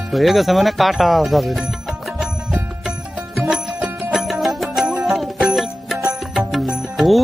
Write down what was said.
হয়ে গেছে, মানে কাটা যাবে না। ফুল।